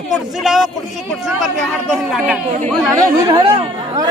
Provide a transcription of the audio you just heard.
कुर्सी लाओ, कुर्सी कुर्सी पर बिहार दो।